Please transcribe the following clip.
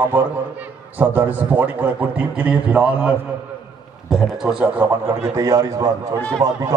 पर सरदार sporting Kharagpur team के लिए फिलहाल दाहिने छोर से आक्रमण करने की तैयारी। इस बार छोटी सी बात।